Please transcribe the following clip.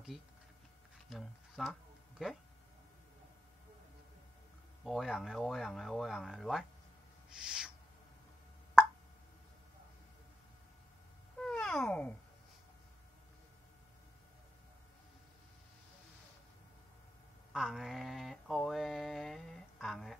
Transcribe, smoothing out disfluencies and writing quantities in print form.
支，两、三，OK。乌的红的，乌的红的，乌的红的，来。红的，乌的，红的。